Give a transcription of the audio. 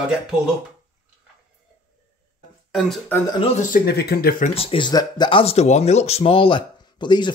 I get pulled up. And another significant difference is that the Asda one, they look smaller, but these are